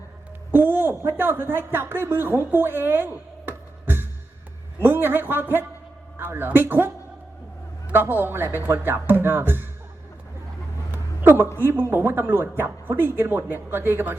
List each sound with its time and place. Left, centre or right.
0.5 s speech: right
10.9 s a sound: right
11.5 s speech: right